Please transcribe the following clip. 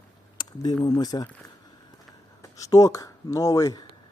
Дивимося. Шток новий.